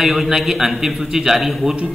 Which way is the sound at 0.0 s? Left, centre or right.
Centre.